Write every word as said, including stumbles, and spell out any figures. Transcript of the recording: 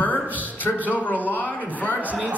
Burps, trips over a log, and farts and eats.